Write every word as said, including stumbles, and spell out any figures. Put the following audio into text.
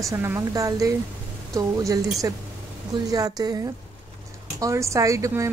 सा नमक डाल दे तो वो जल्दी से घुल जाते हैं। और साइड में।